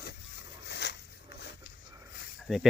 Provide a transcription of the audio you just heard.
อันนี้เป็น